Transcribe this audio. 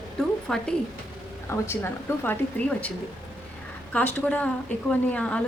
240 వచ్చింది, 243 వచ్చింది. కాస్ట్ కూడా ఎక్కువని.